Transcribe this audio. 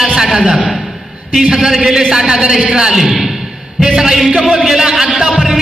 60,000, 30,000 गेले, 60,000 एक्स्ट्रा आले. हे सगळं इन्कम होत गेला. आतापर्यंत.